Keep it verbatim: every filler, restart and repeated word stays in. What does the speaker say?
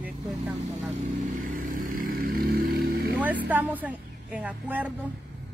Proyecto de cantonato. No estamos en, en acuerdo.